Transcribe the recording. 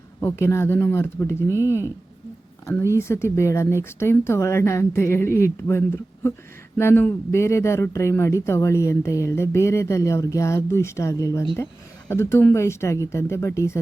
ಓಕೆನಾ? ಅದನ್ನು ಮರೆತುಬಿಟ್ಟಿದ್ದೀನಿ. ಈ ಸತಿ ಬೇಡ, ನೆಕ್ಸ್ಟ್ ಟೈಮ್ ತೊಗೊಳ್ಳೋಣ ಅಂತ ಹೇಳಿ ಇಟ್ಟು ಬಂದರು. ನಾನು ಬೇರೆದಾರು ಟ್ರೈ ಮಾಡಿ ತೊಗೊಳ್ಳಿ ಅಂತ ಹೇಳಿದೆ. ಬೇರೆದಲ್ಲಿ ಅವ್ರಿಗೆ ಯಾರ್ದು ಇಷ್ಟ ಆಗಲಿಲ್ವಂತೆ, ಅದು ತುಂಬ ಇಷ್ಟ ಆಗಿತ್ತಂತೆ. ಬಟ್ ಈ ಸತಿ.